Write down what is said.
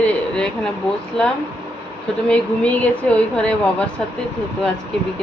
এখানে বসলাম, ছোটো মেয়ে ঘুমিয়ে গেছে ওই ঘরে বাবার সাথে, যেহেতু আজকে বিকেল।